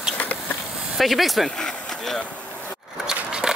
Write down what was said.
Fakie big spin. Yeah.